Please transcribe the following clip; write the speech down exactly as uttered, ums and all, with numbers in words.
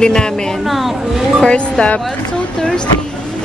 Namin. First stop. I'm so thirsty.